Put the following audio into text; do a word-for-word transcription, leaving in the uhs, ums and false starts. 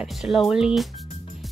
Slowly.